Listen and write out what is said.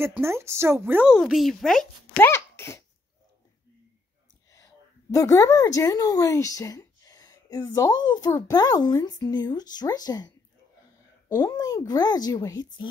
Good Night Show will be right back. The Gerber Generation is all for balanced nutrition. Only graduates.